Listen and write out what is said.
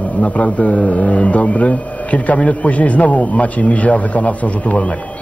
Naprawdę dobry. Kilka minut później znowu Maciej Mizia, wykonawcą rzutu wolnego.